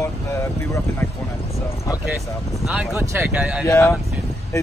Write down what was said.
We were up in that corner, so I'll cut this out. No, go check. I haven't seen.